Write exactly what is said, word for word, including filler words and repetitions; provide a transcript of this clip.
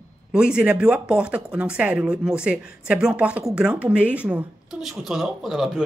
Luiz, ele abriu a porta. Não, sério, você, você abriu uma porta com o grampo mesmo? Tu não escutou não quando ela abriu?